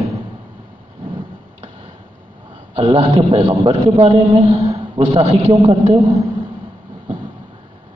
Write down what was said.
अल्लाह के पैगंबर के बारे में गुस्ताखी क्यों करते हो?